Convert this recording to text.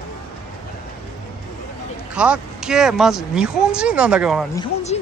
かっけえ、マジ。日本人なんだけどな。日本人。